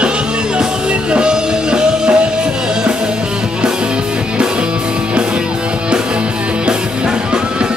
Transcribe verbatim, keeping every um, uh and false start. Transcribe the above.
Lonely, lonely, lonely, lonely time.